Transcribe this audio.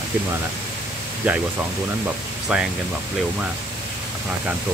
ขึ้นมาแล้ว ใหญ่กว่า2ตัวนั้นแบบแซงกันแบบเร็วมาก อัตราการโต